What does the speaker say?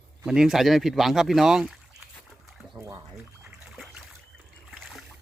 วันนี้สงสัยจะไม่ผิดหวังครับพี่น้อง ถวาย